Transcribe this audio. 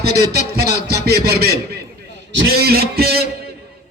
পদে তৎক্ষণাৎ ঝাঁপিয়ে পড়বেন। সেই লক্ষ্যে।